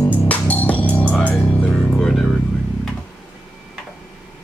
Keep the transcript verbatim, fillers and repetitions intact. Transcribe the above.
All right, let me record that real quick.